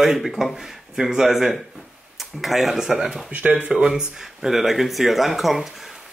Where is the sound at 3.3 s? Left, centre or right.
Right.